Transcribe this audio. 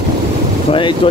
20.